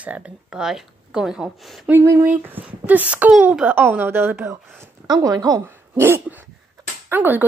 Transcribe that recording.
Happened. Bye. Going home. Ring, ring, ring. The school bell. Oh no, the other bell. I'm going home. I'm going to go.